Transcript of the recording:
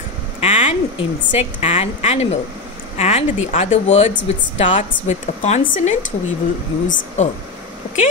An insect, an animal. And the other words which starts with a consonant, we will use a. Okay.